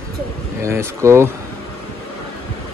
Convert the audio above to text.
इसको।